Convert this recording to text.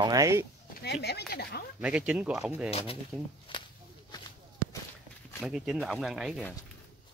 Còn ấy. Nè em bẻ mấy cái đỏ. Mấy cái chín của ổng kìa, mấy cái chín. Mấy cái chín là ổng đang ấy kìa.